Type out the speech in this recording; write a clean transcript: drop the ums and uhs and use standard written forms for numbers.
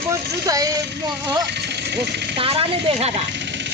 શું થાય? તારા નહીં દેખાતા.